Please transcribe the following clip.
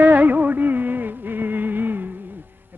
చేయుడి.